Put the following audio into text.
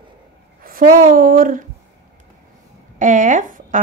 4.